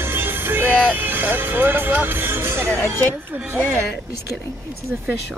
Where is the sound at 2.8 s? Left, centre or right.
Left.